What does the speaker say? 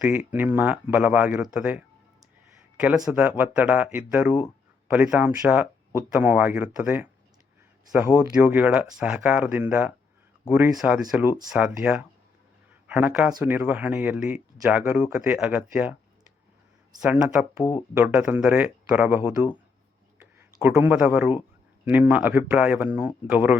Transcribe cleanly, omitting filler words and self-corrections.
ನಿಮ್ಮ ಬಲವಾಗಿರುತ್ತದೆ. ಕೆಲಸದ ಒತ್ತಡ ಇದ್ದರೂ ಫಲಿತಾಂಶ ಉತ್ತಮವಾಗಿರುತ್ತದೆ. ಸಹೋದ್ಯೋಗಿಗಳ ಸಹಕಾರದಿಂದ ಗುರಿ ಸಾಧಿಸಲು ಸಾಧ್ಯ. ಹಣಕಾಸು ನಿರ್ವಹಣೆಯಲ್ಲಿ ಜಾಗರೂಕತೆ ಅಗತ್ಯ. ಸಣ್ಣ ತಪ್ಪು ದೊಡ್ಡ ತೊಂದರೆ ತರಬಹುದು. ಕುಟುಂಬದವರು ನಿಮ್ಮ ಅಭಿಪ್ರಾಯವನ್ನು ಗೌರವಿಸುತ್ತಾರೆ.